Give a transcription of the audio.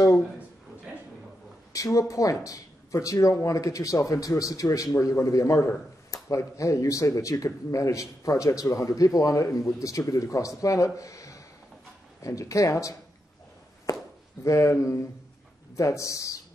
That is potentially helpful. To a point, but you don't want to get yourself into a situation where you're going to be a martyr. Like, hey, you say that you could manage projects with 100 people on it and would distribute it across the planet, and you can't, then that's